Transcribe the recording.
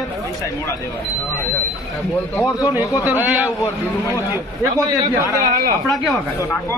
1671 રૂપિયા, 71 રૂપિયા. આપણા કેવા કાંઈ?